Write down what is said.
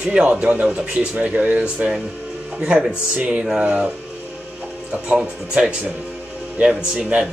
If y'all don't know what the Peacemaker is, then you haven't seen a Punk the Texan. You haven't seen that.